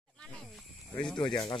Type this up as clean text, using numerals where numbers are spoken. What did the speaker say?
Dari situ aja.